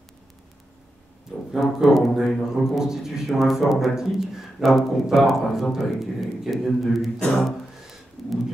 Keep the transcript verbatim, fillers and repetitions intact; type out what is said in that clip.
Donc là encore, on a une reconstitution informatique. Là, on compare par exemple avec les canyons de l'Utah ou